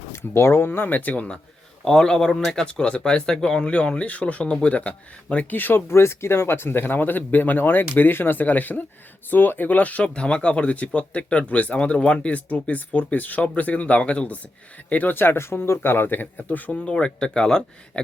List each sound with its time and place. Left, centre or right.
0.2 s speech: left
1.8 s speech: centre; by 5.8 s left
5.9 s speech: left
15.1 s speech: left
16.7 s speech: centre